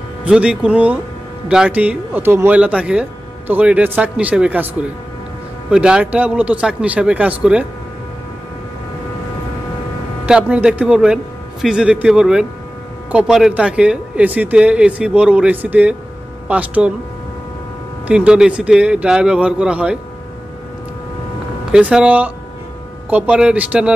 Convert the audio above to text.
যদি কোনো ডার্টি অথবা ময়লা থাকে তখন এটা চাকনি হিসাবে কাজ করে। ওই ডার্টটা মূলত চাকনি হিসাবে কাজ করে। এটা আপনারা দেখতে পারবেন, ফ্রিজে দেখতে পারবেন, কপারের থাকে, এসিতে, এসি বড় বড় এসিতে 5 টন 3 টন এসিতে ড্রায়ার ব্যবহার করা হয়। এছাড়াও কপারের স্ট্যান্ডার।